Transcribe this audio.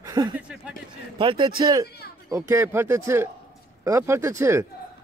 8대7. 오케이, 8대7. 어, 8대7.